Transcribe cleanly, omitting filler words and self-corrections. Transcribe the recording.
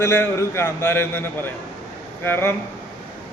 ഒരു കാന്താര എന്ന് തന്നെ പറയാം. കാരണം.